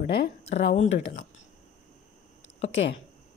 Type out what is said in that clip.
ഇവിടെ റൗണ്ട് ഇടണം. ഓക്കെ.